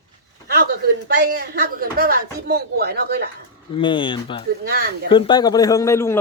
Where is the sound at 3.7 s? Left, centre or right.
Centre.